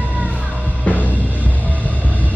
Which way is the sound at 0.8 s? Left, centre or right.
Left.